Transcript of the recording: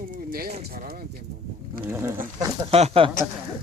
뭐 내용 잘하는데 뭐.